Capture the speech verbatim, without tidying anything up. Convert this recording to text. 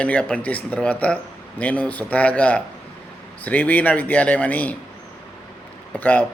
పనిచేసిన తర్వాత నేను స్వతహాగా శ్రీవీణ విద్యాలయం అని ఒక.